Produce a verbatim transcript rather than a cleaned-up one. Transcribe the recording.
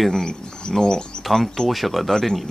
の担当者が誰に。